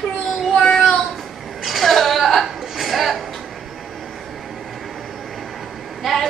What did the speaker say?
Cruel world. Now.